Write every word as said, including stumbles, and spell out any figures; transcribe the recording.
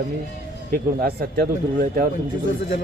आम्ही हे करून आज सत्यात उतरलो आहे, त्यावर तुमची.